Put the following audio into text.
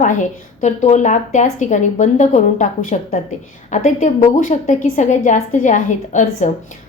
आहे तर तो लाभ त्याच ठिकाणी बंद करून टाकू शकतात ते. आता इथे बघू शकता की सगळ्यात जास्त जे आहेत अर्ज.